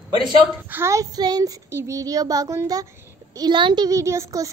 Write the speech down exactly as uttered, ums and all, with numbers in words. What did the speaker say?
Buddy shout. Hi friends, ఈ video బాగుందా? ఇలాంటి వీడియోస్ కోసం.